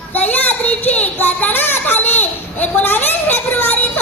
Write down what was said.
सह्याद्रीची गर्जना झाली. 19 फेब्रुवारी.